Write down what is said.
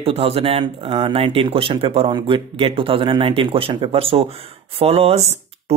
2019 question paper, on GATE 2019 question paper. So follow us.